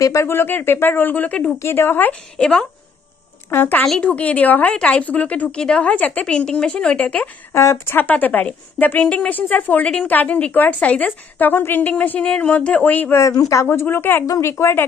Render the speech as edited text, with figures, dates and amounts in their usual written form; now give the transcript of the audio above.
Paper রোলগুলোকে ঢুকিয়ে দেওয়া হয় এবং কালি ঢুকিয়ে দেওয়া হয়, টাইপসগুলোকে ঢুকিয়ে দেওয়া হয়, যাতে প্রিন্টিং মেশিন ওইটাকে ছাপাতে পারে। The printing machines are folded in cut in required sizes. তখন প্রিন্টিং মেশিনের মধ্যে ওই কাগজগুলোকে একদম রিকোয়ার্ড।